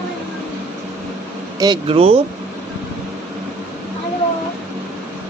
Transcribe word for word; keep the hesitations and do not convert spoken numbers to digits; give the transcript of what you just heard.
A group.